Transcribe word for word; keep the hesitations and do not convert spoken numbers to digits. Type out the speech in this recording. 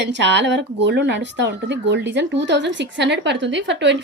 చాలా వరకు గోల్డ్ నడుస్తూ ఉంటుంది. Gold design two thousand six hundred పడుతుంది ఫర్ ట్వంటీ.